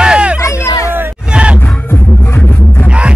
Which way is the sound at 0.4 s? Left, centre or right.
Left.